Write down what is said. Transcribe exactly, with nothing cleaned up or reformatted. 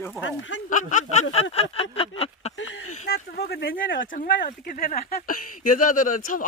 한, 한 그루 나 또 보고 내년에 정말 어떻게 되나. 여자들은 참.